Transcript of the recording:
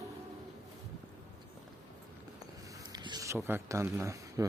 Şu sokaktan da.